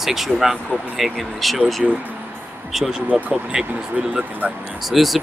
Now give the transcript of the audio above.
Takes you around Copenhagen and shows you what Copenhagen is really looking like, man. So this is a